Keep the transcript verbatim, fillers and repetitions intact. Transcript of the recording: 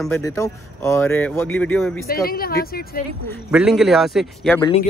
Number देता हूँ और वो अगली वीडियो में भी इसका बिल्डिंग के लिहाज से या बिल्डिंग।